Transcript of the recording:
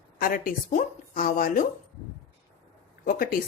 అర tea spoon ఆవాలు, 1 tea